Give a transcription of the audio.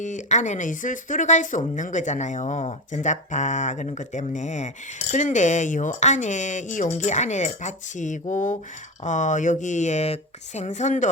안에는 들어갈 수 없는 거잖아요. 전자파 그런 것 때문에. 그런데 이 안에, 이 용기 안에 받치고 여기에 생선도.